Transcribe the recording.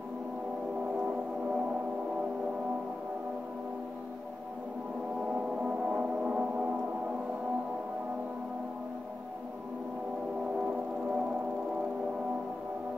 (no speech)